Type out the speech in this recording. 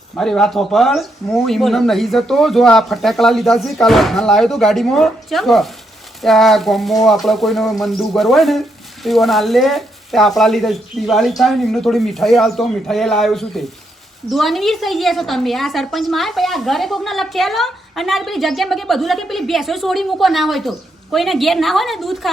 મારી વાત હોપળ, હું એમનેમ નહીં જતો. જો આ ફટાકડા લીધા છે, કાલ વધના લાવ્યો તો ગાડીમાં. ચમ? જો ત્યાં ગામમાં આપણે કોઈનો મંદુ ઘર હોય ને તો એઓને હાલ લે, તે આપણા લીધે દિવાળી થાય ને એમને થોડી મીઠાઈ હાલતો, મીઠાઈ લાવ્યો છું તે. દોનવીર થઈ ગયા છો તમે. આ સરપંચમાં આયા પછી આ ઘરે કોકના લખેલો અને આ પેલી જગ્યા બગ્યા બધું લખે, પેલી ભેંસો છોડી મૂકો ના હોય તો કોઈના ઘેર ના હોય ને દૂધ.